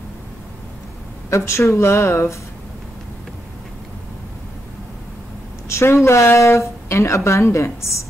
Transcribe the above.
Of true love. True love and abundance.